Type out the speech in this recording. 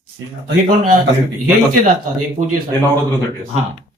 हे पण हे इथे जातात, हे पूजेसाठी. हे नवरात्रासाठी असतं. हा.